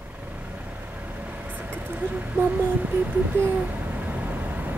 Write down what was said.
Look at the little mama and baby bear.